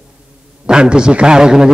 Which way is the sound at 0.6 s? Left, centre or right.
Centre.